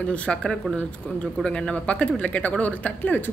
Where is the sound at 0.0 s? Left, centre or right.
Left.